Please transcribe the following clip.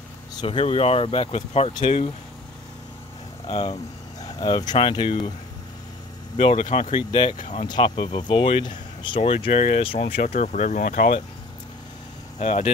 So here we are back with part two of trying to build a concrete deck on top of a void, a storage area, storm shelter, whatever you want to call it. I did